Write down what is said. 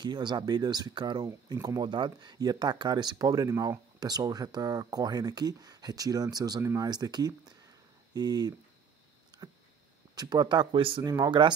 As abelhas ficaram incomodadas e atacaram esse pobre animal. O pessoal já tá correndo aqui, retirando seus animais daqui. E, tipo, atacou esse animal. Graças